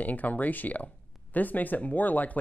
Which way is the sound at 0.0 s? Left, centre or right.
Left.